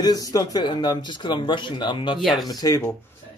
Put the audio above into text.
It is Snugfit, and just because I'm Russian, I'm not sat at my table.